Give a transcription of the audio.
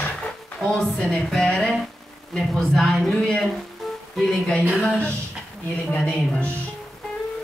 On se ne pere, ne pozajmljuje, ili ga imaš ili ga nemaš.